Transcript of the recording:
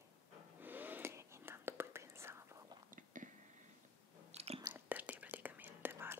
Intanto poi pensavo metterti praticamente fare.